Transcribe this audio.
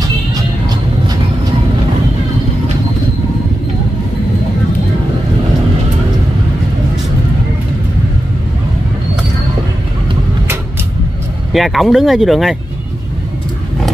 Ra cổng đứng ở chứ đường ơi.